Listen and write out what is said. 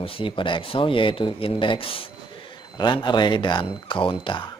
Fungsi pada Excel yaitu index, rand array, dan counta.